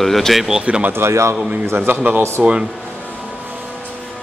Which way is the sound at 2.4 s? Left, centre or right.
Centre.